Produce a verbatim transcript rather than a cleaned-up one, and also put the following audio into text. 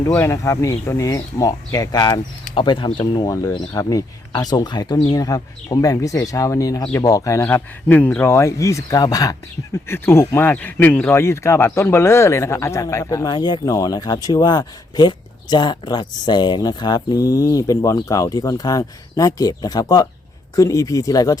ด้วยนะครับ นี่ต้นนี้เหมาะแก่การเอาไปทำจำนวนเลยนะครับ นี่อาส่งไข่ต้นนี้นะครับ ผมแบ่งพิเศษเช้าวันนี้นะครับ อย่าบอกใครนะครับ หนึ่งร้อยยี่สิบเก้า บาท ถูกมาก หนึ่งร้อยยี่สิบเก้า บาทต้นเบลเลอร์เลยนะครับอาจารย์ไปเป็นไม้แยกหน่อนะครับ ชื่อว่าเพชรจรัสแสงนะครับ นี่เป็นบอนเก่าที่ค่อนข้างน่าเก็บนะครับ ก็ขึ้น อี พี ทีไรก็